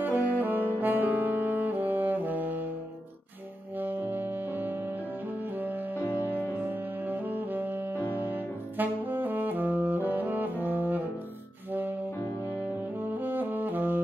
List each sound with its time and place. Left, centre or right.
0.0 s saxophone: right
3.7 s saxophone: right
5.4 s music: right
6.7 s saxophone: right
10.6 s brass instrument: right
13.2 s saxophone: right